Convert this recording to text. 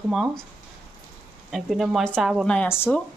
সোমাওঁ। এইপিনে মই চাহ বনাই আছোঁ।